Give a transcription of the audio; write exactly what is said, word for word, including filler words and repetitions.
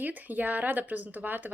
Я рада презентувати.